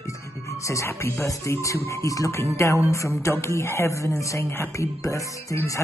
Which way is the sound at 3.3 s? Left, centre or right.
Left.